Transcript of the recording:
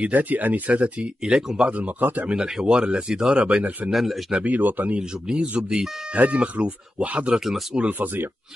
سيداتي آنساتي، إليكم بعض المقاطع من الحوار الذي دار بين الفنان الأجنبي الوطني الجبني الزبدي هادي مخلوف وحضرة المسؤول الفظيع.